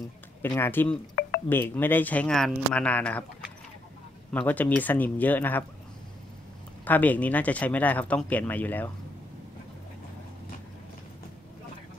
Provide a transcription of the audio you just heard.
เป็นงานที่เบรกไม่ได้ใช้งานมานานนะครับ มันก็จะมีสนิมเยอะนะครับ ผ้าเบรกนี้น่าจะใช้ไม่ได้ครับ ต้องเปลี่ยนใหม่อยู่แล้ว